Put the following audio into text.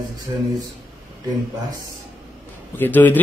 Education is 10 pass. Okay,